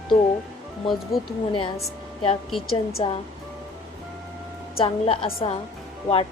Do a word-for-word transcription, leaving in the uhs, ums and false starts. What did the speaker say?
तो मजबूत होण्यास या किचनचा चांगला असा वाटा.